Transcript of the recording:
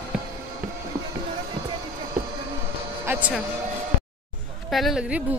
अच्छा पहले लग रही है भूख।